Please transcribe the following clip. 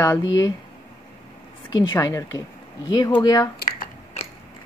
डाल दिए skin shiner के, ये हो गया।